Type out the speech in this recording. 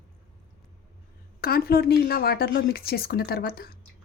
కార్న్ఫ్లోర్ని ఇలా వాటర్లో మిక్స్ చేసుకున్న తర్వాత.